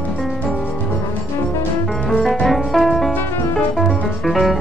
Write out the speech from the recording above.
(no speech)